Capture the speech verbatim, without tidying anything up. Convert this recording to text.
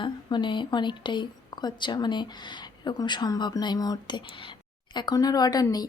মানে অনেকটাই খরচা, মানে এরকম সম্ভব নয় এই মুহূর্তে। এখন আর অর্ডার নেই।